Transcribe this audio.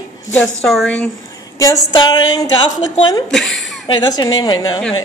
Guest starring. Guest starring Gothlic One. Right, that's your name right now, right?